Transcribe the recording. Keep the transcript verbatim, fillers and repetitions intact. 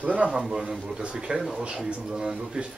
Drin haben wollen im Boot, dass wir keinen ausschließen, sondern wirklich.